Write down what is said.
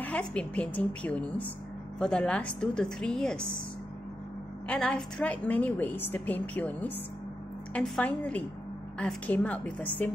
I have been painting peonies for the last 2 to 3 years, and I have tried many ways to paint peonies, and finally I have came up with a simple